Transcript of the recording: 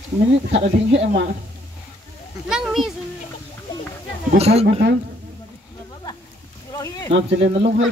Minute 1 a ding he ma. Nang mi zun. Guthang, guthang. Nam chile na lunghel.